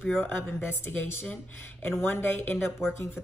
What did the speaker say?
Bureau of Investigation and one day end up working for